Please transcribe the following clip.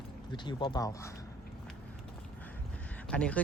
วิทยุเบาๆ อันนี้คือ